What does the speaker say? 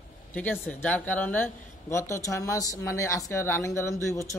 ঠিক আছে? যার কারণে গত 6 মাস, মানে আজকে রানিং ধরেন 2 বছর।